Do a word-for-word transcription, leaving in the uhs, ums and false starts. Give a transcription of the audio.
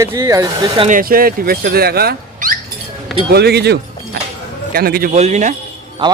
আর স্টেশনে এসে টিপের সাথে দেখা। তুই বলবি কিছু? কেন কিছু বলবি না?